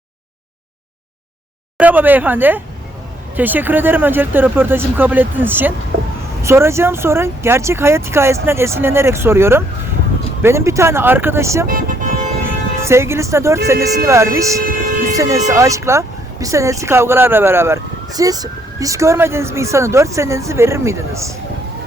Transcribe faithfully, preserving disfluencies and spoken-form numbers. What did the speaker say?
Merhaba beyefendi. Teşekkür ederim öncelikle röportajımı kabul ettiğiniz için. Soracağım soru gerçek hayat hikayesinden esinlenerek soruyorum. Benim bir tane arkadaşım sevgilisine dört senesini vermiş. üç senesi aşkla, bir senesi kavgalarla beraber. Siz hiç görmediğiniz bir insana dört senenizi verir miydiniz?